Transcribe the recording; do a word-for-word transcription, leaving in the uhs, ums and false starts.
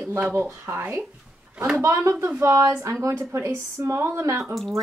Level high. On the bottom of the vase, I'm going to put a small amount of